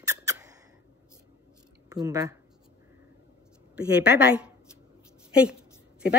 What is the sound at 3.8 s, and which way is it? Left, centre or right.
A woman's voice, centre.